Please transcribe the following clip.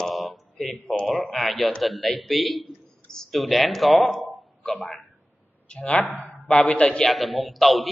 People អាចយកទិន្នន័យពី student ក៏បានចឹងអត់?បាទវាទៅជាអទំហំតូច។